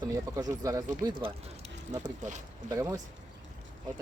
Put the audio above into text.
Я покажу зараз обидва. Наприклад, беремось.